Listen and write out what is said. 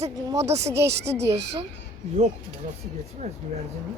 Modası geçti diyorsun. Yok, modası geçmez güvercin.